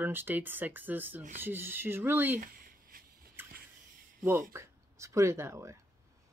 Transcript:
State sexist, and she's really woke. Let's put it that way.